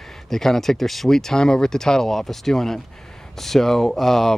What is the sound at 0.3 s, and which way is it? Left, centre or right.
Speech, centre.